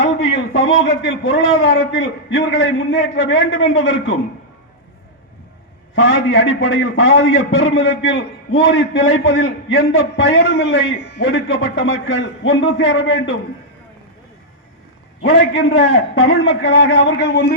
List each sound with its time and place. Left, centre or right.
0.2 s a man's voice: left
5.9 s a man's voice: left
15.2 s a man's voice: left